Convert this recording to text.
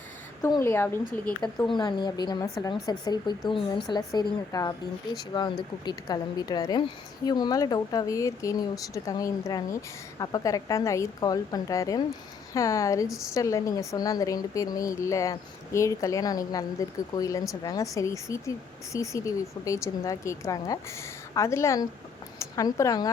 தூங்கலையா அப்படின்னு சொல்லி கேட்க, தூங்கினா நீ அப்படின்ற மாதிரி சொல்கிறாங்க. சரி சரி போய் தூங்குங்கன்னு சொல்ல, சரிங்கக்கா அப்படின்ட்டு சிவா வந்து கூப்பிட்டுட்டு கிளம்பிடுறாரு. இவங்க மேலே டவுட்டாகவே இருக்கேன்னு யோசிச்சுட்டு இருக்காங்க இந்திராணி. அப்போ கரெக்டாக அந்த ஐயர் கால் பண்ணுறாரு. ரிஜிஸ்டரில் நீங்கள் சொன்ன அந்த 2 பேருமே இல்லை, 7 கல்யாணம் அன்றைக்கி நடந்திருக்கு கோயிலுன்னு சொல்கிறாங்க. சரி சிசிடிவி ஃபுட்டேஜ் இருந்தால் கேட்குறாங்க. அதில் அனுப்புகிறாங்க.